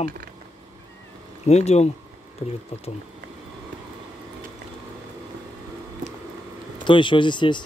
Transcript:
Ну идем. Привет потом. Кто еще здесь есть?